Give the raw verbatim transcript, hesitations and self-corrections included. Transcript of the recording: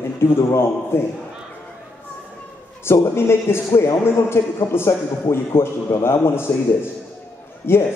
And do the wrong thing. So let me make this clear. I'm only gonna take a couple of seconds before your question, brother. I wanna say this. Yes.